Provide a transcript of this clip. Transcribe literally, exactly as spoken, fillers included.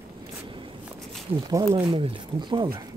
Упала она или упала.